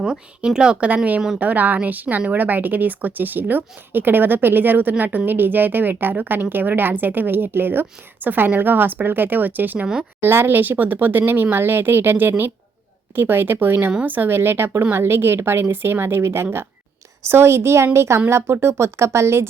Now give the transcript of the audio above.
ఇంట్లో ఒక్కదాన్ని ఏముంటావు రా అనేసి నన్ను కూడా బయటికి తీసుకొచ్చేసిళ్ళు. ఇక్కడ ఎవరిదో పెళ్లి జరుగుతున్నట్టుంది, డీజే అయితే పెట్టారు, కానీ ఇంకెవరు డ్యాన్స్ అయితే వేయట్లేదు. సో ఫైనల్గా హాస్పిటల్కి అయితే వచ్చేసినాము. తెల్లారి లేచి పొద్దు పొద్దున్నే మేము మళ్ళీ అయితే రిటర్న్ జర్నీకి అయితే పోయినాము. సో వెళ్ళేటప్పుడు మళ్ళీ గేటు పడింది సేమ్ అదే విధంగా. సో ఇది అండి కమలాపూర్ టు పొత్కపల్లి.